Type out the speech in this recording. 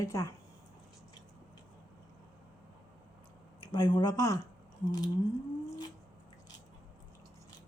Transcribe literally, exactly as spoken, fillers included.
จ้ะ ใบโหระพาอืม